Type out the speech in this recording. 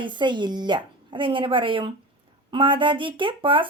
പൈസ ഇല്ല. അതെങ്ങനെ പറയും? Mataji K pass.